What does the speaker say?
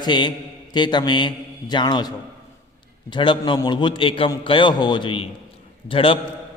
છે તે તમે જાણો છો. ઝડપનો મૂળભૂત એકમ કયો હોવો જોઈએ? ઝડપ.